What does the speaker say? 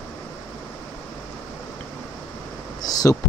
Supo.